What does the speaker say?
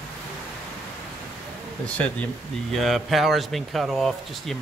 They said the power has been cut off, just the